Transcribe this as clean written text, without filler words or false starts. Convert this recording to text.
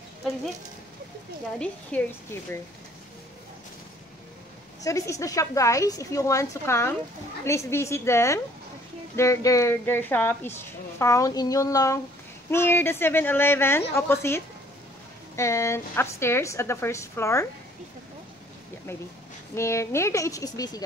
What is it? Yeah, this here is cheaper. So this is the shop, guys. If you want to come, please visit them. Their shop is found in Yuen Long, near the 7-Eleven, opposite, and upstairs at the first floor. Yeah, maybe near the HSBC.